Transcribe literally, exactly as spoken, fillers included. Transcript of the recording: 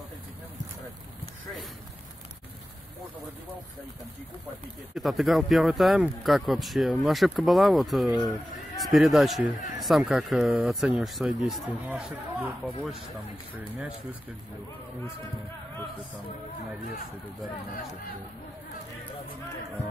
Шесть. Можно в раздевалку сходить, там чайку попить. Отыграл первый тайм, как вообще? Ну, ошибка была вот э, с передачи. Сам как э, оцениваешь свои действия? Ну, ошибок было побольше, там еще и мяч выскользнул, выскользнул после там навеса или удара мяча был.